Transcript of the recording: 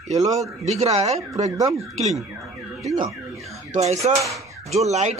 Yellow दिख रहा है पूरा एकदम क्लीन, ठीक ना। तो ऐसा जो लाइट।